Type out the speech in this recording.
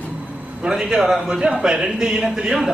குறைஞ்சிட்டே வர ஆரம்பிச்சு. அப்ப ரெண்டு இனத்திலையும் அந்த